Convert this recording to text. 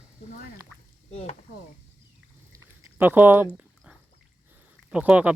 ตัวน้อยน่ะ เออ โอ้ ปลาคอ ปลาคอกับ